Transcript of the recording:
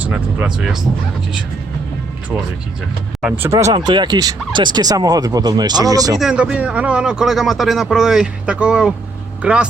Czy na tym placu jest jakiś człowiek idzie? Przepraszam, tu jakieś czeskie samochody podobno jeszcze gdzieś są. Ano, dobrý den, ano, kolega má tady na prodej takovou krásnou.